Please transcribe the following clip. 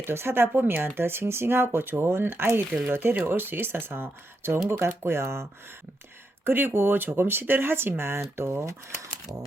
또 사다 보면 더 싱싱하고 좋은 아이들로 데려올 수 있어서 좋은 것 같고요. 그리고 조금 시들하지만 또